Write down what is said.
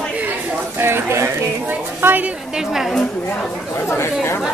All right, thank you. Oh, there's Martin.